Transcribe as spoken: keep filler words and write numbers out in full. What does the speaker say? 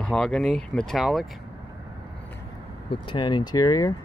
Mahogany metallic with tan interior.